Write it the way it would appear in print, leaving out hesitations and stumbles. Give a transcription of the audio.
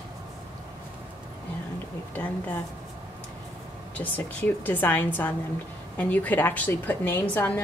And we've done the just a cute designs on them. And you could actually put names on them.